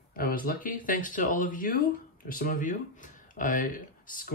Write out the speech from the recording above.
I was lucky, thanks to all of you, or some of you, I scored.